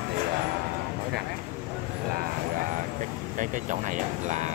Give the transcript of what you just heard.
Thì nói rằng là cái chỗ này là.